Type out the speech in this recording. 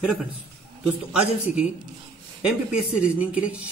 Hello friends, दोस्तों आज हम सीखेंगे MPPSC reasoning के लिए।